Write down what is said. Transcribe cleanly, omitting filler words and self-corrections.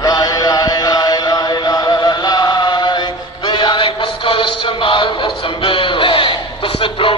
Laj, laj, laj, laj, laj, laj, laj. Gdy Janek Bosko jeszcze małym chłopcem był, to se.